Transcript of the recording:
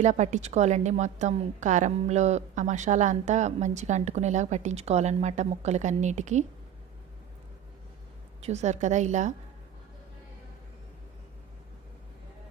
ఇలా పట్టించుకోవాలండి. మొత్తం కారంలో ఆ మసాలా అంతా మంచిగా అంటుకునేలాగా పట్టించుకోవాలన్నమాట ముక్కలకి అన్నిటికీ. చూసారు కదా ఇలా.